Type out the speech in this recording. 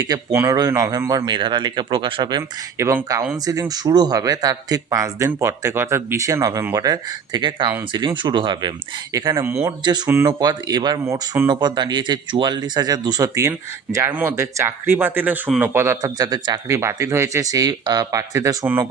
থেকে 15ই নভেম্বর মেধা তালিকা প্রকাশ হবে এবং কাউন্সিলিং শুরু হবে তার ঠিক 5 দিন পর থেকে, অর্থাৎ 20শে নভেম্বরের থেকে কাউন্সিলিং শুরু হবে। এখানে মোট যে শূন্যপদ, এবার মোট শূন্যপদ দাঁড়িয়েছে 44,203, যার মধ্যে চাকরি বাতিলের শূন্যপদ, অর্থাৎ যাদের চাকরি বাতিল হয়েছে সেই প্রার্থীদের শূন্য।